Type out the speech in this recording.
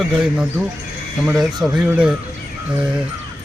നട്ടു. നമ്മുടെ സഭയുടെ.